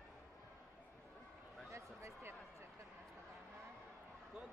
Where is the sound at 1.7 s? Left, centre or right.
Right.